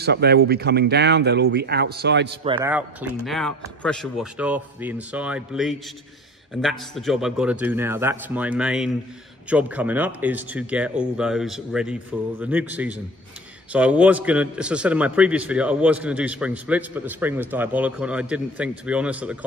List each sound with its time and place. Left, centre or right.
0.0 s speech: right
2.4 s a man's voice: centre